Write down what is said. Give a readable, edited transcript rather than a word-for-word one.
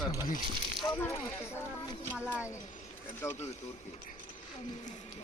ఎంత అవుతుంది టూర్కి?